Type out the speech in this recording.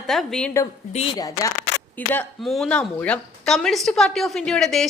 വീണ്ടും ഡി രാജ. ഇത് മൂന്നാം ഊഴം. Communist party of ഇന്ത്യയുടെ.